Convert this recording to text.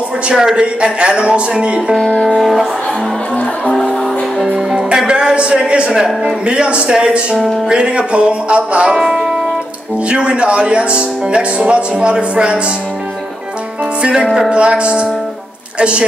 For charity and animals in need. Embarrassing, isn't it? Me on stage, reading a poem out loud. You in the audience, next to lots of other friends, feeling perplexed, ashamed.